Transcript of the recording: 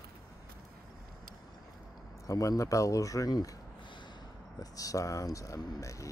And when the bells ring, it sounds amazing.